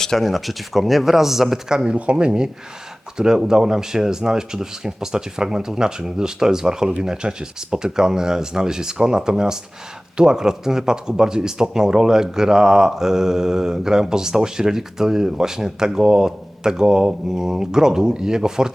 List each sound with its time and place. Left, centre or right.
0.2 s speech: centre
1.7 s speech: centre